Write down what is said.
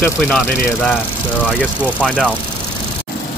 Definitely not any of that, so I guess we'll find out.